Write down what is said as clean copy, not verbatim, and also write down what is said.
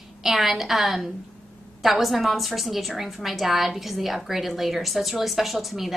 And that was my mom's first engagement ring for my dad because they upgraded later. So it's really special to me.